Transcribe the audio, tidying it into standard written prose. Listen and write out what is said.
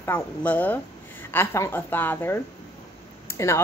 Found love. I found a father. And I